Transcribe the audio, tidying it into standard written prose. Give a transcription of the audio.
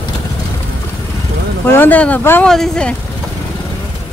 ¿Por dónde nos vamos? Dice.